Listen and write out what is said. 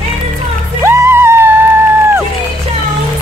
Andrew Thompson, Janine Jones.